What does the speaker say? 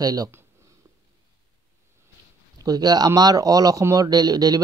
চাই লওক। গতিকে আমাৰ অল অসমৰ ডেলিভাৰী।